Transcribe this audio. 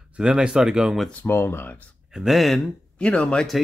So then I started going with small knives. And then, you know, my taste